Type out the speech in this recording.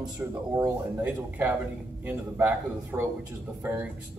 Through the oral and nasal cavity into the back of the throat, which is the pharynx.